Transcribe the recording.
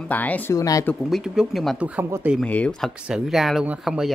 Tải xưa nay tôi cũng biết chút chút nhưng mà tôi không có tìm hiểu thật sự ra luôn, không bao giờ.